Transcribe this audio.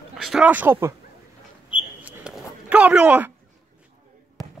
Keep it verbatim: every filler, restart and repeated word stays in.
Strafschoppen. Kom op, jongen.